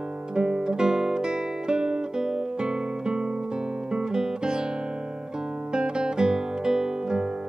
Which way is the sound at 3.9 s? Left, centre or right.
Centre.